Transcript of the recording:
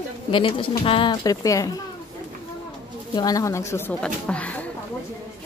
Ganito sila ka-prepare. Yung anak ko nagsusukat pa.